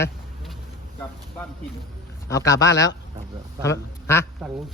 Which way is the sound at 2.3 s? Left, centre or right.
Centre.